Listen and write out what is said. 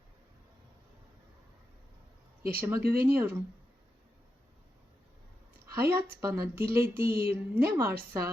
Yaşama güveniyorum. Hayat bana dilediğim ne varsa.